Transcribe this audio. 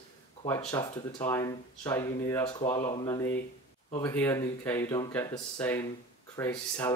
Quite chuffed at the time. Straight out of uni, that's quite a lot of money. Over here in the UK, you don't get the same crazy salary.